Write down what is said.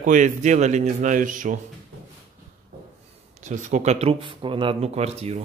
Такое сделали, не знаю что. Сколько труб на одну квартиру.